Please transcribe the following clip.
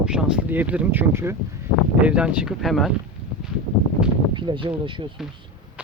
Şanslı diyebilirim çünkü evden çıkıp hemen plaja ulaşıyorsunuz.